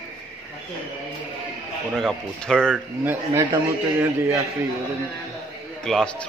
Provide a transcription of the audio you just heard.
ان کان پوء ٿرڊ. ميڊم اتي ويهندي آخري. ڪلاس.